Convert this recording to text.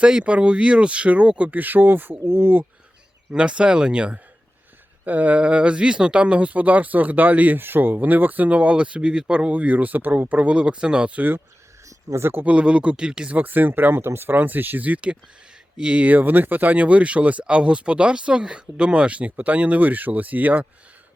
Цей парвовірус широко пішов у населення. Звісно, там на господарствах далі що? Вони вакцинували собі від парвовірусу, провели вакцинацію, закупили велику кількість вакцин прямо там з Франції чи звідки. І в них питання вирішилось, а в господарствах домашніх питання не вирішилось. І я